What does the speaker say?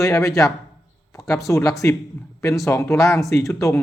ยเอาไปจับ กับสูตรหลัก10เป็น 2 ตัวล่าง 4 ชุดตรง